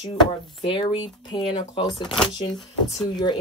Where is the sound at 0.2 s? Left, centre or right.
Left.